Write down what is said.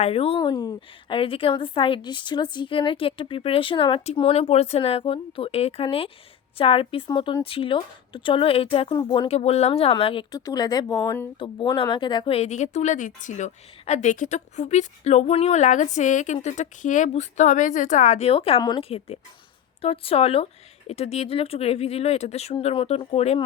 দারুণ। আর এদিকে আমাদের সাইড ডিশ ছিল চিকেনের কি একটা প্রিপারেশন, আমার ঠিক মনে পড়ছে না এখন। তো এখানে 4 পিস মতন ছিল। তো চলো এটা এখন বোনকে বললাম যে আমাকে একটু তুলে দে বোন। তো বোন আমাকে দেখো এদিকে তুলে দিচ্ছিল। আর দেখে তো খুবই লোভনীয় লাগছে, কিন্তু এটা খেয়ে বুঝতে হবে যে এটা আদেও কেমন খেতে। তো চলো এটা দিয়ে দিল, একটু গ্রেভি দিল, এটাতে সুন্দর মতন করে।